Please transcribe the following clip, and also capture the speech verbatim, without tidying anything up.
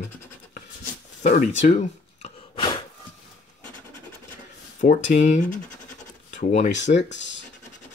thirty-two, fourteen, twenty-six,